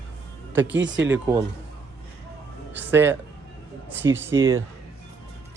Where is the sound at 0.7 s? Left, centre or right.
Right.